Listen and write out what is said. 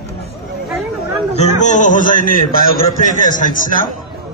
Durbo Hojai ni biography khe sainthinang.